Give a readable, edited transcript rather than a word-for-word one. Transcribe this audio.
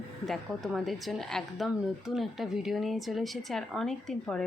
দেখো, তোমাদের জন্য একদম নতুন একটা ভিডিও নিয়ে চলে এসেছি আর অনেক দিন পরে।